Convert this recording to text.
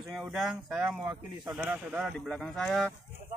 Sungai Udang, saya mewakili saudara-saudara di belakang saya.